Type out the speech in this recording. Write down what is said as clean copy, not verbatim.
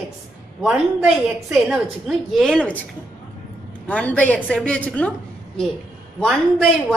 X 1 by x என்ன வச்சுக்கணும்? ஏன்னு வச்சுக்கணும். 1 பை எக்ஸ் எப்படி வச்சுக்கணும்? ஏ. 1 பை.